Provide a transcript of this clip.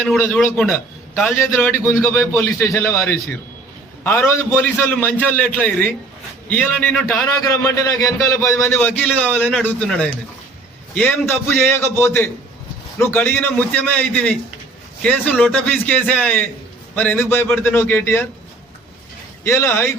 కూడా చూడకుండా కాలు చేతులు పట్టి గుంజుకపోయి పోలీస్ స్టేషన్లో వారేసారు. ఆ రోజు పోలీసు వాళ్ళు మంచోళ్ళు ఎట్లయిరి? ఇవాళ నిన్ను ఠానాకు రమ్మంటే నాకు వెనకాల 10 మంది వకీలు కావాలని అడుగుతున్నాడు ఆయన. ఏం తప్పు చేయకపోతే నువ్వు కడిగిన ముత్యమే అయితివి, కేసు లొట్టపీస్ కేసే ఆయే, మరి ఎందుకు భయపడుతున్నావు కేటీఆర్? ఇలా హై